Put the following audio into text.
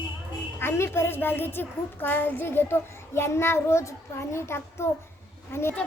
आम्ही परसबागेची खूप काळजी घेतो. यांना रोज पाणी टाकतो आणि.